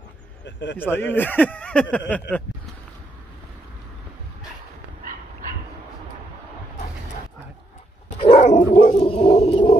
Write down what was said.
He's like,